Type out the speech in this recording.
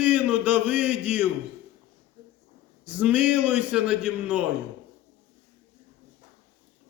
Сину Давидів, змилуйся наді мною.